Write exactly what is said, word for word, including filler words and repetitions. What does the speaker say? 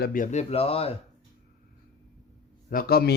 ระเบียบเรียบร้อย แล้วก็มี